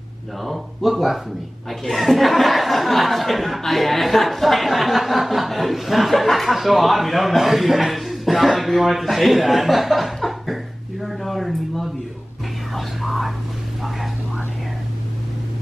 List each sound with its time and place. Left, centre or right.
0.4 s speech: centre
11.1 s a sound: centre
12.7 s whispering: centre